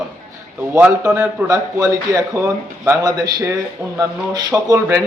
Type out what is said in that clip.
তো ওয়ালটনের product quality এখন বাংলাদেশে অন্যান্য সকল ব্র্যান্ড।